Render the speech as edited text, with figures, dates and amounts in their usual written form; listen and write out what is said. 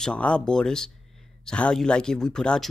On our borders. So how you like if we put our troops